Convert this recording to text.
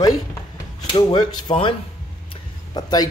Still works fine, but they